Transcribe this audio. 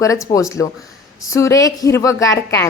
लवकरच पोहोचलो. सुरेख हिरवगार कॅम्प.